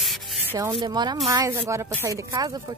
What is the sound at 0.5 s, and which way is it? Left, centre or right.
Speech, centre.